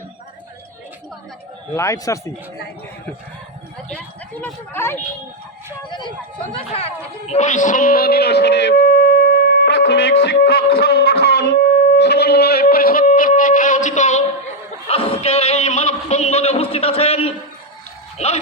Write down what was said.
Live সারছি। বৈষম্য নিরসনে প্রাথমিক শিক্ষক সংগঠন সমন্বয় পরিষদ কর্তৃক আয়োজিত আজকের এই মানববন্ধনে উপস্থিত আছেন।